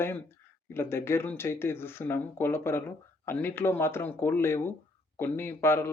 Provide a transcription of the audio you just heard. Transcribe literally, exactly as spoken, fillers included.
Time ఇలా దగ్గర నుంచి అయితే చూస్తున్నాము కోళ్ళ ఫారాలు. అన్నిట్లో మాత్రం కోళ్ళు లేవు, కొన్ని పారలు.